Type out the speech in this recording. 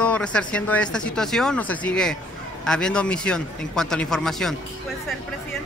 Resarciendo esta situación o se sigue habiendo omisión en cuanto a la información? Pues el presidente.